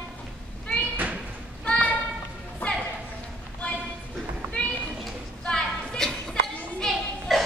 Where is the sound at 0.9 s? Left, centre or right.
Right.